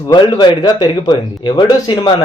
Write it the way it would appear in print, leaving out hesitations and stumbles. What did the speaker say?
World wide గా పెరిగిపోయింది. ఎవడు సినిమా.